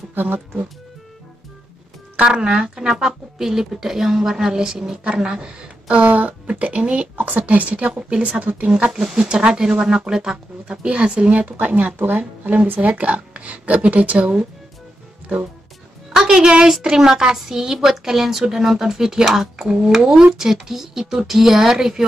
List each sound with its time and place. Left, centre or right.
0.1 s speech: right
2.2 s speech: centre
6.0 s speech: right
8.9 s speech: centre
11.4 s speech: right
16.1 s speech: centre